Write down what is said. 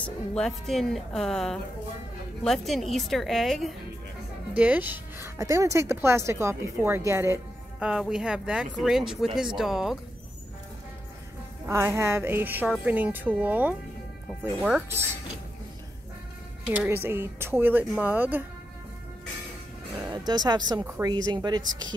Lefton Easter egg dish. I think I'm gonna take the plastic off before I get it. We have that Grinch with his dog. I have a sharpening tool. Hopefully it works. Here is a toilet mug. It does have some crazing, but it's cute.